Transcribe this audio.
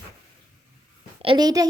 Later.